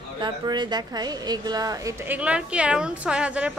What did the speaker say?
তারপরে দেখাই এগুলা, এগুলো আর কি অ্যারাউন্ড 6000-এর।